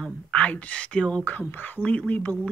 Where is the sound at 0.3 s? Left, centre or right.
Left.